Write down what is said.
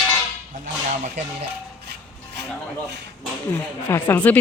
มันนั่งยาวมาแค่นี้แหละ ฝากสั่งซื้อ